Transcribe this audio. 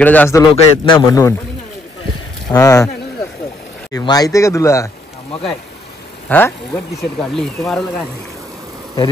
इकडे जास्त लोक येत नाही म्हणून. हा, हे माहिती आहे का तुला? मग काय? हा. उघड टी शर्ट काढली इथे मारायला काय?